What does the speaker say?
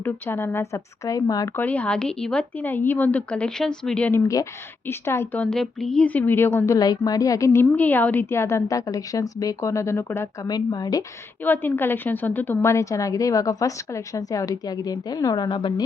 YouTube ಚಾನಲ್ನ subscribe ಮಾಡ್ಕೊಳ್ಳಿ. ಹಾಗೆ ಇವತ್ತಿನ ಈ ಒಂದು ಕಲೆಕ್ಷನ್ಸ್ ವಿಡಿಯೋ ನಿಮಗೆ ಇಷ್ಟ ಆಯಿತು ಅಂದರೆ ಪ್ಲೀಸ್ ಈ ವಿಡಿಯೋಗೊಂದು ಲೈಕ್ ಮಾಡಿ. ಹಾಗೆ ನಿಮಗೆ ಯಾವ ರೀತಿಯಾದಂಥ ಕಲೆಕ್ಷನ್ಸ್ ಬೇಕು ಅನ್ನೋದನ್ನು ಕೂಡ ಕಮೆಂಟ್ ಮಾಡಿ. ಇವತ್ತಿನ ಕಲೆಕ್ಷನ್ಸ್ ಅಂತೂ ತುಂಬಾ ಚೆನ್ನಾಗಿದೆ. ಇವಾಗ ಫಸ್ಟ್ ಕಲೆಕ್ಷನ್ಸ್ ಯಾವ ರೀತಿಯಾಗಿದೆ ಅಂತೇಳಿ ನೋಡೋಣ ಬನ್ನಿ.